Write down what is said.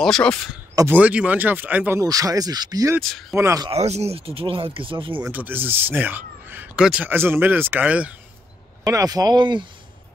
Arsch auf. Obwohl die Mannschaft einfach nur scheiße spielt. Aber nach außen, dort wird halt gesoffen und dort ist es, naja. Gut, also in der Mitte ist geil. Eine Erfahrung.